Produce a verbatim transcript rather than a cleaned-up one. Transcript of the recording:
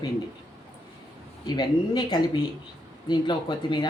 పిండి ఇవన్నీ కలిపి దీంట్లో కొత్తిమీర.